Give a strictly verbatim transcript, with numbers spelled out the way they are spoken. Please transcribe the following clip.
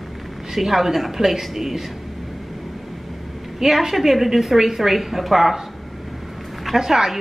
See how we're gonna place these. Yeah, I should be able to do three, three across. That's how I